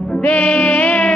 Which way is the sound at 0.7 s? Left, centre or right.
Left.